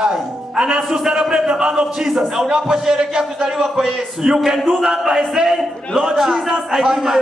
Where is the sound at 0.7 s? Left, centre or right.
Right.